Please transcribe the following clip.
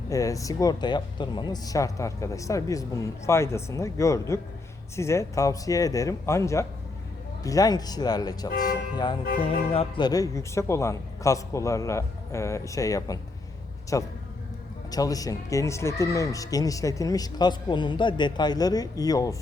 Sigorta yaptırmanız şart arkadaşlar. Biz bunun faydasını gördük. Size tavsiye ederim. Ancak bilen kişilerle çalışın. Yani teminatları yüksek olan kaskolarla şey yapın. Çalışın. Genişletilmemiş, genişletilmiş kaskonun da detayları iyi olsun.